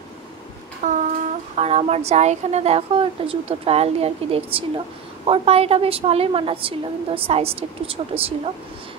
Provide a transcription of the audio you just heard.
আর আমার যা এখানে দেখো একটা জুতো ট্রায়াল দিয়ে আর কি দেখছিল, ওর পায়েটা বেশ ভালোই মানাচ্ছিল, কিন্তু ওর সাইজটা একটু ছোট ছিল।